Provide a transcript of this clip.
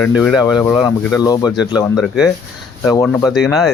ரெண்டு வீடு அவைலபிளாக நம்மக்கிட்ட லோ பட்ஜெட்டில் வந்திருக்கு. ஒன்று பார்த்தீங்கன்னா.